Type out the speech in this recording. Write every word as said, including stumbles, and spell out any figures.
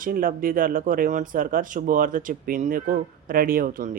లబ్ధిదారులకు రేవంత్ సర్కార్ శుభవార్త చెప్పేందుకు రెడీ అవుతుంది.